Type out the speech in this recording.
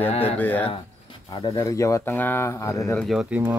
NTB ya. Ada dari Jawa Tengah, ada dari Jawa Timur.